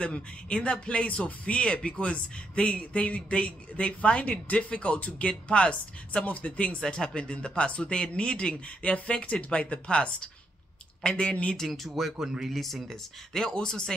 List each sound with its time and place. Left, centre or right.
0.0 s speech: left
6.8 s speech: centre
11.6 s speech: centre
12.9 s speech: centre